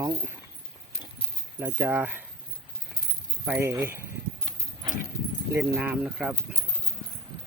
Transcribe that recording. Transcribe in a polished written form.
อง เราจะ ไป เล่นน้ำนะครับ